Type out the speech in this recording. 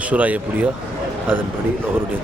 ஷூரா எப்படியோ அதன்படி லோகருடைய.